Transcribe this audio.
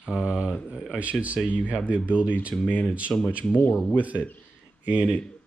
I should say you have the ability to manage so much more with it, and it